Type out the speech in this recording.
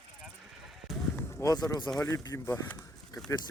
Озеро взагалі бімба. Капець.